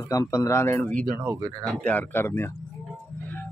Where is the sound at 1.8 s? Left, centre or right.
Left.